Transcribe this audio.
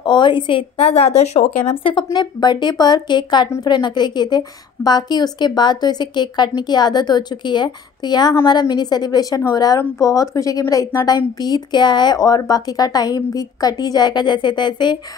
और इसे इतना ज़्यादा शौक है ना, सिर्फ अपने बर्थडे पर केक काटने में थोड़े नखरे किए थे, बाकी उसके बाद तो इसे केक काटने की आदत हो चुकी है। तो यहाँ हमारा मिनी सेलिब्रेशन हो रहा है और हम बहुत खुश हैं कि मेरा इतना टाइम बीत गया है और बाकी का टाइम भी कट ही जाएगा जैसे तैसे।